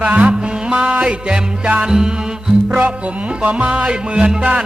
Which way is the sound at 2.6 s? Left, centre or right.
Right.